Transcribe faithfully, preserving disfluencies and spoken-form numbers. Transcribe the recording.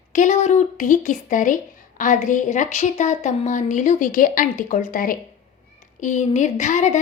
ಕೆಲವರು ಟೀಕಿಸ್ತಾರೆ, ಆದರೆ ರಕ್ಷಿತಾ ತಮ್ಮ ನಿಲುವಿಗೆ ಅಂಟಿಕೊಳ್ತಾರೆ. ಈ ನಿರ್ಧಾರದ.